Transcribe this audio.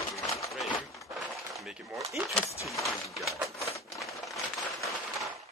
Frame to make it more interesting for you guys.